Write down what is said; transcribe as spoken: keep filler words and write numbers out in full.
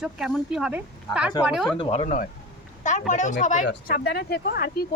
কেমন কি হবে। তারপরেও কিন্তু ভালো নয়, তারপরেও সবাই সাবধানে থেকো। আর কি।